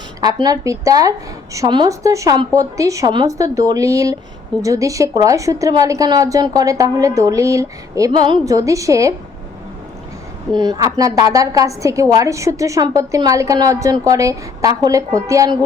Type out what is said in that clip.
আপনার পিতার সমস্ত সম্পত্তি, সমস্ত দলিল, যদি সে ক্রয় সূত্রে মালিকানা অর্জন করে তাহলে দলিল, এবং যদি সে আপনার দাদার কাছ থেকে ওয়ারিশ সূত্রে সম্পত্তির মালিকানা অর্জন করে তাহলে খতিয়ানগুলো।